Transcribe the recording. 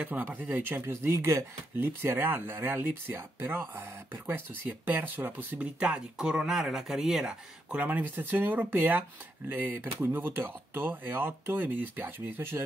Una partita di Champions League Lipsia Real, Real Lipsia, però per questo si è perso la possibilità di coronare la carriera con la manifestazione europea, per cui il mio voto è 8, è 8 e mi dispiace.